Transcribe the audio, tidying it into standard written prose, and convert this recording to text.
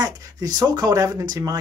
The so-called evidence in my